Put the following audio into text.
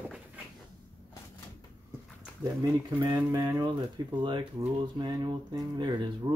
That mini command manual that people like, rules manual thing. There it is.